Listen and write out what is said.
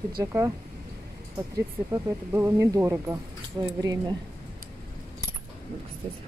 Пиджака по 30 пепе это было недорого в свое время. Вот, кстати,